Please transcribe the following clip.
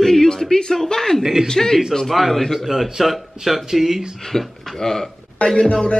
He used to be so violent. He used to be so violent. Chuck Cheese. You know that.